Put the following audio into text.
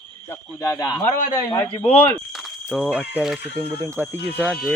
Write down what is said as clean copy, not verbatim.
ચક્કુ દાદા. મરવા દે એને. બાજી બોલ. તો અત્યારે શૂટિંગ બુટિંગ પતી ગયું છે, જોઈ.